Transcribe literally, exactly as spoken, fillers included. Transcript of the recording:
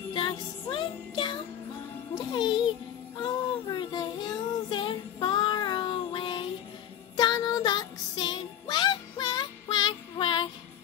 Ducks went down one day over the hills and far away. Donald Duck said, quack, quack, quack, quack.